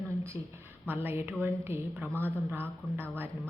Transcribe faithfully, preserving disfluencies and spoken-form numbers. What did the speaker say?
నుంచి మళ్ళీ ఎటువంటి ప్రమాదం రాకుండా వారిని.